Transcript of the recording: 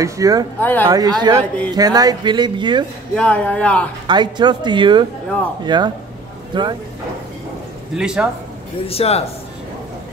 You sure? Are you sure? I like it. Can I believe you? Yeah. I trust you. Yeah. Yeah. Try. Delicious? Delicious.